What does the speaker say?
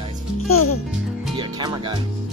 You're a camera guy.